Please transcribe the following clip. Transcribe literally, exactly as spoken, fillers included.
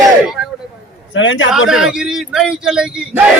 सगळ्यांच्या हात वरती ठेवा. दादागिरी नहीं चलेगी.